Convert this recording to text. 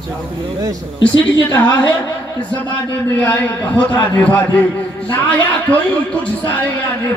इसीलिए कहा है कि जमाने में आए बहुत आने वाले, ना आया कोई तुझ सा आने।